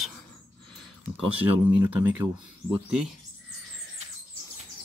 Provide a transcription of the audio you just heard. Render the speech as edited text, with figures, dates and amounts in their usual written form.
Um calço de alumínio também que eu botei.